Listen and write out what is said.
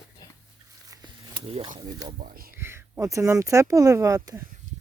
Йоханий бабай. Оце нам це поливати.